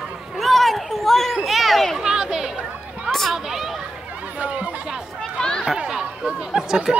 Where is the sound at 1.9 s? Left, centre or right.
Centre.